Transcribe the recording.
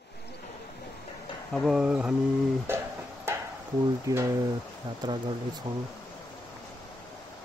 अब हामी पुलतिर यात्रा गर्दैछौँ।